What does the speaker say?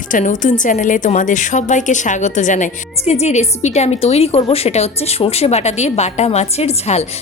একটা নতুন চ্যানেলে তোমাদের সবাইকে স্বাগত জানাই। আজকে যে রেসিপিটা আমি তৈরি করব সেটা হচ্ছে সর্ষে বাটা দিয়ে বাটা মাছের ঝাল।